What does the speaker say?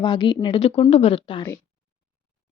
ನಡೆದುಕೊಂಡು ಬರುತ್ತಾರೆ.